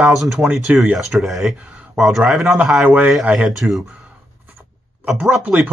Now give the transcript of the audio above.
2022 yesterday. While driving on the highway, I had to abruptly put